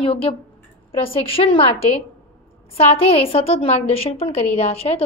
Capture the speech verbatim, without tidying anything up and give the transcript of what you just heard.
યોગ્ય પ્રશિક્ષણ માટે સાથે રહી સતત માર્ગદર્શન પણ કરી રહ્યા છે. તો.